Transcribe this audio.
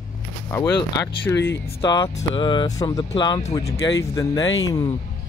I will actually start from the plant which gave the name